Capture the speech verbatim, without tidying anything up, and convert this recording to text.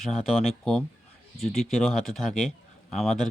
হাতে অনেক কম, যদি কেউ হাতে থাকে আমাদের।